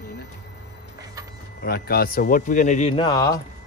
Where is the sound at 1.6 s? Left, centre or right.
Left.